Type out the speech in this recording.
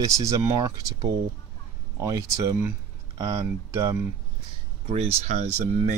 This is a marketable item, and Grizz has